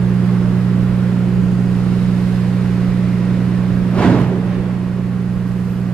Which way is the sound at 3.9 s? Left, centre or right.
Centre.